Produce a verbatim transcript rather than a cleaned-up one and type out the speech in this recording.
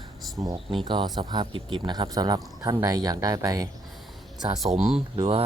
หมวกนี้ก็สภาพกริบๆนะครับสำหรับท่านใดอยากได้ไป สะสมหรือว่า